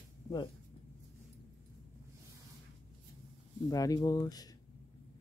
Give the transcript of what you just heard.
Look. Body wash.